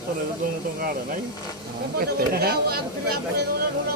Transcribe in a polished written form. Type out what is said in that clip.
ଟଙ୍କା ନାଇଁ। କେତେ?